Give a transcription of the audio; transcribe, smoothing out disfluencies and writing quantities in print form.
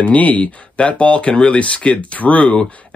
Knee, that ball can really skid through.